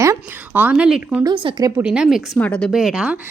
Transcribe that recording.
ಆನಲ್ಲಿ ಇಟ್ಕೊಂಡು ಸಕ್ಕರೆ ಪುಡಿನ ಮಿಕ್ಸ್ ಮಾಡೋದು ಬೇಡ.